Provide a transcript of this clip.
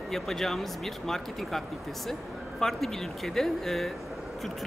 Yapacağımız bir marketing aktivitesi. Farklı bir ülkede kültür.